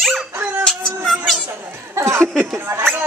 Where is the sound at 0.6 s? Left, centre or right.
Centre.